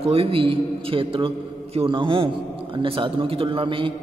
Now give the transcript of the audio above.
कोई भी क्षेत्र क्यों न हो, अन्य साधनों की तुलना में।